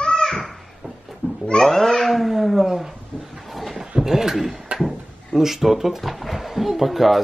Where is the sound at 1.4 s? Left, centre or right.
Centre.